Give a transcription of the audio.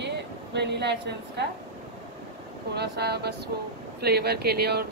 ये vanilla essence का थोड़ा सा बस वो फ्लेवर के लिए और।